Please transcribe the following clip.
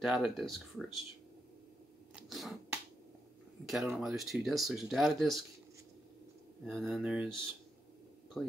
Data disk first. Okay, I don't know why there's two discs. There's a data disk, and then there's play.